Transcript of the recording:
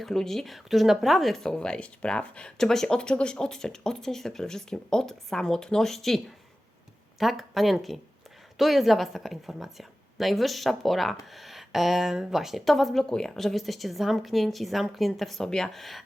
Ludzi, którzy naprawdę chcą wejść, praw? Trzeba się od czegoś odciąć. Odciąć się przede wszystkim od samotności. Tak, panienki? Tu jest dla Was taka informacja. Najwyższa pora. Właśnie, to Was blokuje, że Wy jesteście zamknięci, zamknięte w sobie.